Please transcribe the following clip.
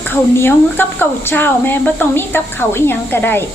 ข้าวเหนียวกับข้าวเจ้าแม่บ่ต้องมีกับข้าวอีหยังก็ได้